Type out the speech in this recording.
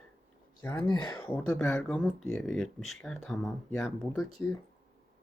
Yani orada bergamot diye belirtmişler, tamam. Yani buradaki